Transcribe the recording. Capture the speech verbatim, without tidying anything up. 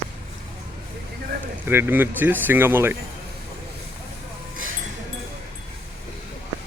Red మిర్చి సింగమలై.